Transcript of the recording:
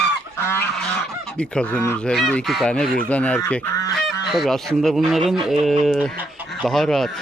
Bir kazın üzerinde iki tane birden erkek. Tabii aslında bunların daha rahat.